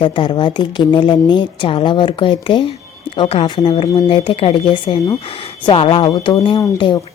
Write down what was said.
తర్వాత ఈ గిన్నెలన్నీ చాలా వరకు అయితే ఒక half an hour ముందు అయితే కడిగేసాను. సో అలా అవుతూనే ఉంటాయి.